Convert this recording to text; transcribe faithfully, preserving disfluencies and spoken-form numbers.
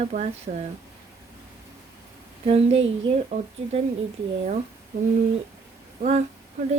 보았어요. 그런데 이게 어찌 된 일이에요? 몽이와 허리.